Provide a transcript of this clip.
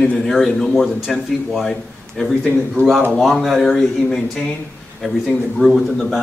An area no more than 10 feet wide. Everything that grew out along that area he maintained. Everything that grew within the